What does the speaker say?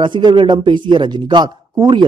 ரசிகர்களிடம் பேசிய ரஜினிகாந்த் கூறிய.